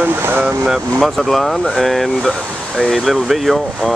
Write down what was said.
On Mazatlan and a little video